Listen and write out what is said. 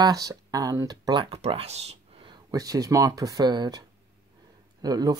Brass and black brass, which is my preferred. Look,